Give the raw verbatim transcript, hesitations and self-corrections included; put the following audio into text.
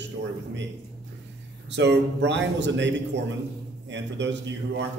Story with me. So Brian was a Navy corpsman, and for those of you who aren't